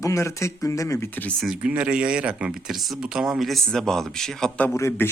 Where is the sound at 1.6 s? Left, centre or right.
Right.